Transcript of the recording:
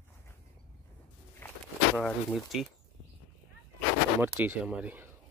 હરી મિરચી, મરચી છે અમારી.